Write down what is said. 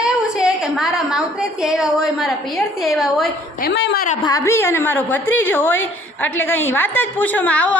એવું છે કે મારા માવતરેથી આવ્યા હોય, મારા પિયરથી આવ્યા હોય, એમાંય મારા ભાભી અને મારો ભત્રીજો હોય, એટલે કંઈ વાત જ પૂછોમાં આવો.